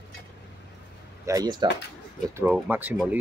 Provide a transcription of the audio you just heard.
Y ahí está, nuestro máximo líder.